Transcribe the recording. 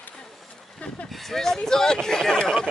We're ready for you.